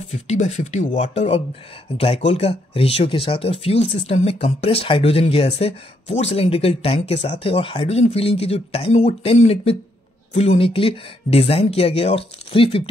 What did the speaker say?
50/50 water और glycol का ratio के साथ, और फ्यूल सिस्टम में compressed hydrogen gas है, 4 सिलेंड्रिकल टैंक के साथ है। और हाइड्रोजन फिलिंग की जो टाइम है वो 10 मिनट में फुल होने के लिए डिज़ाइन किया गया और 350